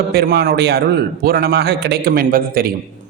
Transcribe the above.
பெருமானுடைய அருள் பூரணமாக கிடைக்கும் என்பது தெரியும்.